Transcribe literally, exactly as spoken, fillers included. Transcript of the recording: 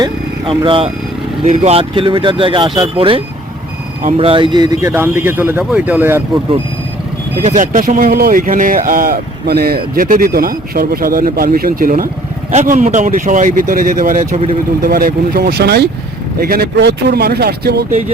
আমরা দীর্ঘ আট কিলোমিটার জায়গা আসার পরে আমরা এই যে এদিকে ডান দিকে চলে যাব, এটা হলো এয়ারপোর্ট রোড, ঠিক আছে। একটা সময় হলো এখানে মানে যেতে দিত না, সর্বসাধারণের পারমিশন ছিল না। এখন মোটামুটি সবাই ভিতরে যেতে পারে, ছবি টবি তুলতে পারে, কোনো সমস্যা নাই। এখানে প্রচুর মানুষ আসছে বলতে এই যে।